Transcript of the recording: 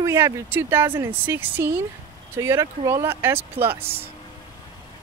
We have your 2016 Toyota Corolla S Plus.